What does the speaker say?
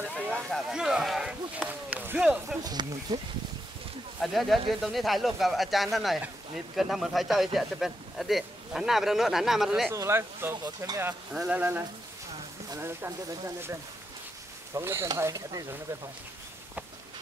เดี๋ยวยืนตรงนี้ถ่ายรูปกับอาจารย์ท่านหน่อย 你跟他们拍照一下这边，啊对，หันหน้าไปทางโน้น หันหน้ามาตรงนี้ 来，走走前面啊。来来来来，来，站这边，站这边，从那边拍，啊对，从那边拍。